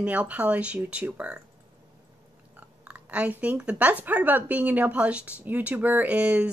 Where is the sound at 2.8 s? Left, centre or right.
Right.